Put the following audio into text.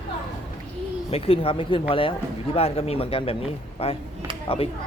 ไม่ขึ้นครับไม่ขึ้นพอแล้ว อยู่ที่บ้านก็มีเหมือนกันแบบนี้ไป เอาไป